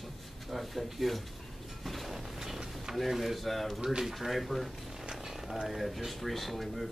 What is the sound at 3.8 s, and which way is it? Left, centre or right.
Speech, centre.